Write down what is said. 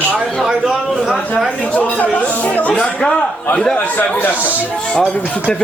Aydoğan Urhan, Pendik'te oturuyoruz. Bir dakika. Arkadaşlar bir dakika. Abi şu tepe.